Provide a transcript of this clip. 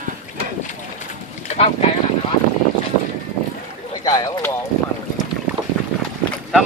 ไอ้ป้าไกลขนาดไหนวะ ไม่ไกลแล้วบอกมัน